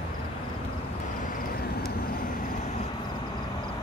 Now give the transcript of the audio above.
(no speech)